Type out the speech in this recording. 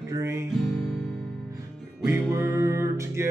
Dream that we were together.